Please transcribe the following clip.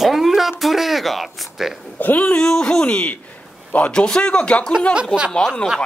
こんなプレーがっつって、こういうふうに女性が逆になることもあるのか。